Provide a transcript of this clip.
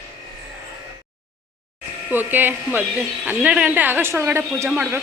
Okay, ಮಧ್ಯೆ 12 ಗಂಟೆ ಆಗಷ್ಟೊಳಗಡೆ ಪೂಜೆ ಮಾಡಬೇಕು.